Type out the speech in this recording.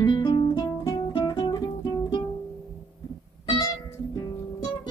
(no speech)